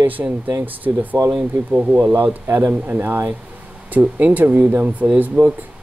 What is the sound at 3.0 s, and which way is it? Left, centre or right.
Speech, right.